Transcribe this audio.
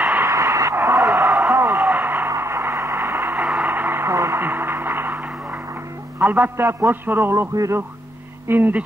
Sağ olun, sağ olsun. Sağ olsun. Əlbəttə, Qoç Koroğlu oxuyuruq. İndi.